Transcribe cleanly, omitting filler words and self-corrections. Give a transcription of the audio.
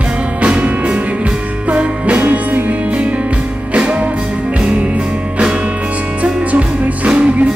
不會是言改變，純真總被歲月。